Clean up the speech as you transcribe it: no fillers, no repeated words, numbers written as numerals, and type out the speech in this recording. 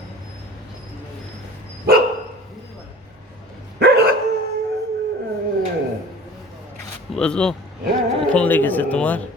বুঝো কখন লেগেছে তোমার?